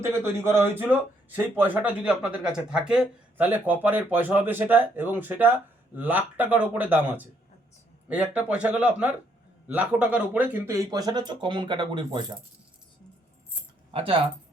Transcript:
থেকে তৈরি করা হয়েছিল। সেই পয়সাটা যদি আপনাদের কাছে থাকে তাহলে কপারের পয়সা হবে সেটা, এবং সেটা লাখ টাকার উপরে দাম আছে। এই একটা পয়সা গেল আপনার লাখো টাকার উপরে, কিন্তু এই পয়সাটা হচ্ছে কমন ক্যাটাগরির পয়সা। আচ্ছা।